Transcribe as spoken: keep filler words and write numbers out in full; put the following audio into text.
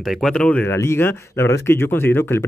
Cuatro de la liga. La verdad es que yo considero que el